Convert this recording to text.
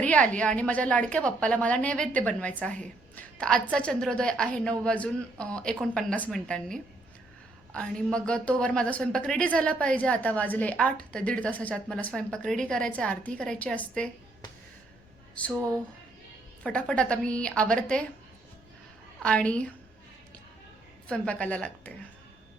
घरी आली आणि माझ्या लाडक्या बाप्पाला मला नैवेद्य बनवायचा आहे. तर आजचा चंद्रोदय आहे 9 वाजून 49 मिनिटांनी आणि मग तोवर माझा स्वयंपाक रेडी झाला पाहिजे. आता वाजले 8, तर 1.5 तासाच्या आत मला स्वयंपाक रेडी करायचा, आरती करायची असते. सो फटाफट आता मी आवरते आणि स्वयंपाकाला लागते.